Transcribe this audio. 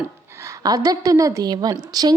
அதட்டின தேவன்.